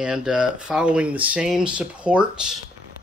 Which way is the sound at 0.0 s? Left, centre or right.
Centre.